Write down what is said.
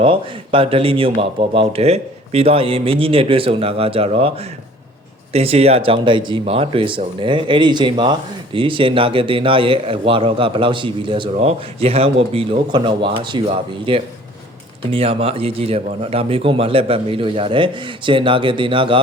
တော့ပါတလိမြို့မှာပေါ်ပေါက်တယ်။ပြီးတော့ရင်မင်းကြီးနဲ့တွေ့ဆုံတာကကြတော့တင်ရှိရကျောင်းတိုက်ကြီးမှာတွေ့ဆုံတယ်။အဲ့ဒီအချိန်မှာဒီရှင်နာဂသေနရဲ့ဝါတော်ကဘယ်လောက်ရှိပြီလဲဆိုတော့ယဟန်ဝတ်ပြီးလို့9ဝါရှိပါပြီတဲ့။ဒီနေရာမှာအရေးကြီးတယ်ပေါ့နော်။ဒါမေကွန်းမှာလှက်ပတ်မေးလို့ရတယ်။ရှင်နာဂသေနက